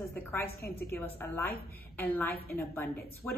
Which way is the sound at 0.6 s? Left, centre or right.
Left.